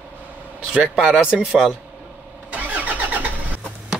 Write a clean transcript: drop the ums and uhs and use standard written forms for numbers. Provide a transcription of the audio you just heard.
Se tiver que parar, você me fala.